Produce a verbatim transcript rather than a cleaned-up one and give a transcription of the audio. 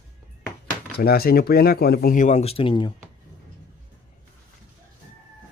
So nasa inyo po yan ha kung ano pong hiwa ang gusto ninyo.